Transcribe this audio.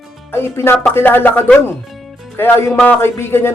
ay ipinapakilala ka doon. Kaya yung mga kaibigan niya.